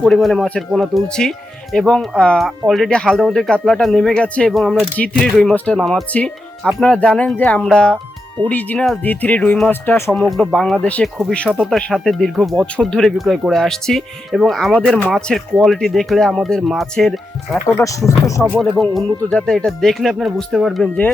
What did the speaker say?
পরিমাণে মাছের পোনা তুলছি এবং অলরেডি হালদা নদীর কাতলাটা নেমে গেছে এবং আমরা G3 রুই মাছটা নামাচ্ছি। আপনারা জানেন যে আমরা অরিজিনাল G3 রুই মাছটা সমগ্র বাংলাদেশে খুবই সততার সাথে দীর্ঘ বছর ধরে বিক্রয় করে আসছি এবং আমাদের মাছের কোয়ালিটি দেখলে, আমাদের মাছের এতটা সুস্থ সবল এবং উন্নত জাতের, এটা দেখলে আপনারা বুঝতে পারবেন যে।